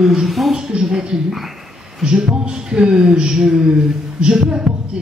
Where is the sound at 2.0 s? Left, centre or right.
Right.